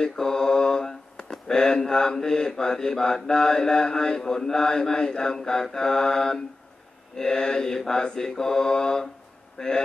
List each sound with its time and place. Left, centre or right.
0.0 s speech: centre